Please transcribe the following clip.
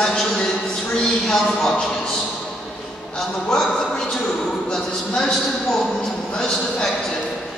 Actually three Healthwatches. And the work that we do that is most important and most effective